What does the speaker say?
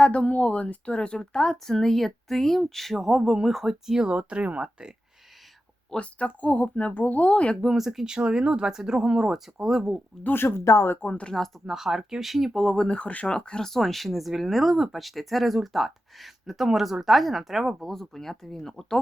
Домовленість, той результат — це не є тим, чого би ми хотіли отримати. Ось такого б не було, якби ми закінчили війну у 22-му році, коли був дуже вдалий контрнаступ на Харківщині, половини Херсонщини звільнили, вибачте, це результат. На тому результаті нам треба було зупиняти війну. У тому